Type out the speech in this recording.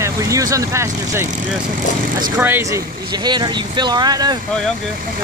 When you was on the passenger seat? Yes, sir. That's crazy. Is your head hurt? You can feel all right though? Oh yeah, I'm good. I'm good.